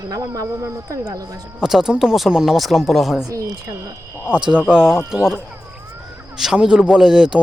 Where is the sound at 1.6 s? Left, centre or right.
Centre.